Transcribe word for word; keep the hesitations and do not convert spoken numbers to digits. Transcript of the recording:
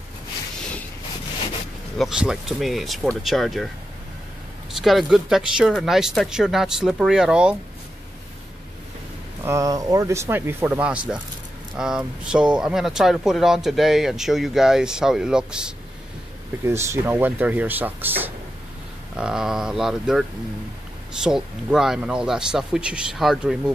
Looks like to me it's for the Charger. It's got a good texture, a nice texture, not slippery at all. Uh, or this might be for the Mazda. Um, so I'm gonna try to put it on today and show you guys how it looks, because you know, winter here sucks. Uh, a lot of dirt and salt and grime and all that stuff, which is hard to remove.